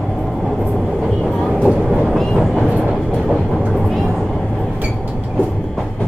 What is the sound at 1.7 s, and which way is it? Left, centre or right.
Vehicle, centre.